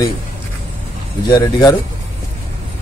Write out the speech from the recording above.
విజయారెడ్డి గారు.